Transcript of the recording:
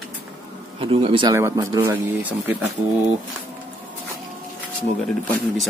Aduh, nggak bisa lewat Mas Bro, lagi sempit aku. Semoga di depan bisa.